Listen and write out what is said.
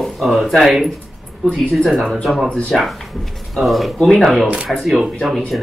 在不提示政党的状况之下，国民党还是有比较明显的。